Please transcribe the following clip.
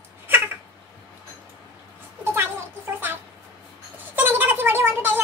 बेचारी लड़की, so sad. So Nandita Bakshi, what do you want to tell?